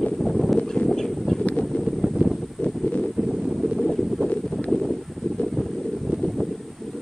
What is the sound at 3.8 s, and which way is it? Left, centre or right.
Boat, centre.